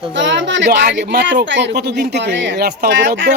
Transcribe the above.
কিন্তু আগে মাত্র কতদিন থেকে রাস্তা অবরোধ?